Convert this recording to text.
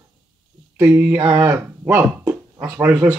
The, well, I suppose let's